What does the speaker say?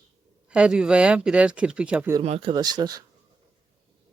Her yuvaya birer kirpik yapıyorum arkadaşlar.